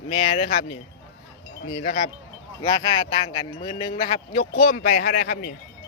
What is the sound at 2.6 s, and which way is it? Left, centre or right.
A man's voice, centre.